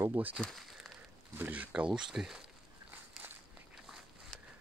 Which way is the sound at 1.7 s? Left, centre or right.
Right.